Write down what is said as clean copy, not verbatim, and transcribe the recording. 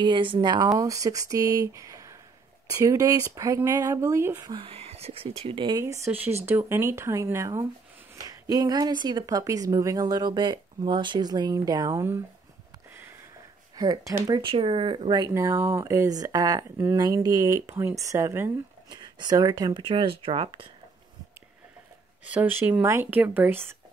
She is now 62 days pregnant, I believe. 62 days. So she's due any time now. You can kind of see the puppies moving a little bit while she's laying down. Her temperature right now is at 98.7. So her temperature has dropped. So she might give birth.